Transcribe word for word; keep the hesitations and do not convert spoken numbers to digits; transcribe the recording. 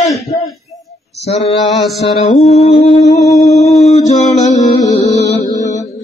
سر را سره وژړل.